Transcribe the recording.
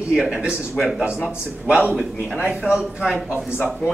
Here, and this is where it does not sit well with me, and I felt kind of disappointed.